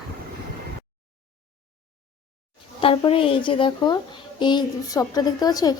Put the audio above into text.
তারপরে এই যে দেখো এই শপটা দেখতে পাচ্ছ?